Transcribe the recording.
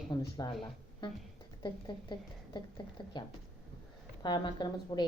Dokunuşlarla. Heh, tık tık tık tık tık tık tık tık yap. Parmaklarımız buraya.